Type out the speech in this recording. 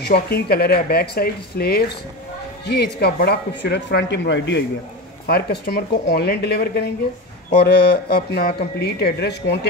Shocking colour है, back side sleeves, ये इसका बड़ा खूबसूरत फ्रंट एम्ब्रॉयडरी हुई है। हर कस्टमर को ऑनलाइन डिलीवर करेंगे और अपना complete address, contact.